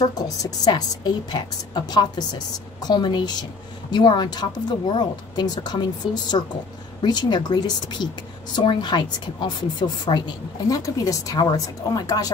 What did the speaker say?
Circle, success, apex, apotheosis, culmination. You are on top of the world. Things are coming full circle, reaching their greatest peak. Soaring heights can often feel frightening. And that could be this tower. It's like, oh my gosh,